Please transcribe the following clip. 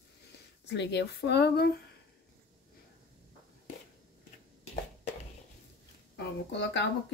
Desliguei o fogo. Ó, vou colocar um pouquinho.